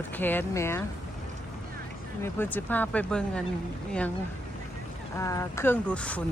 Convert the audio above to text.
แขนแหม นี่เพิ่นสิพาไปเบิ่งอันอิหยัง เครื่องดูดฝุ่น